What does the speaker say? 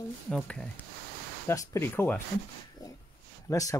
Okay. That's pretty cool, Ashton. Yeah. Let's have